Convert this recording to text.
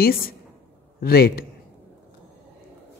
Piece rate.